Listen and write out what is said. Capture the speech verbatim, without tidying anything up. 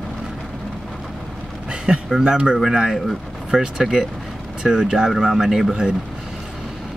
Remember when I first took it to drive it around my neighborhood.